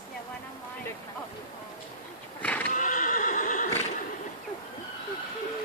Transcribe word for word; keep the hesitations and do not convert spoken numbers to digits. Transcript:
Yeah, when I'm like occupied.